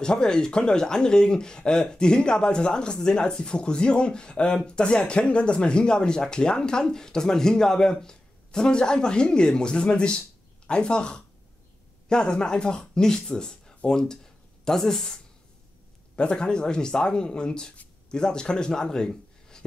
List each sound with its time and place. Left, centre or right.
0.0 s speech: centre
16.2 s speech: left